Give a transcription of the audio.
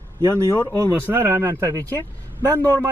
Yanıyor olmasına rağmen tabii ki. Ben normal.